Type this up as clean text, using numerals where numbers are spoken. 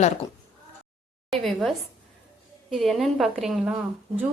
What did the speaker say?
நல்லாயிருக்கும். விவர்ஸ், இது என்னன்னு பார்க்குறீங்களா?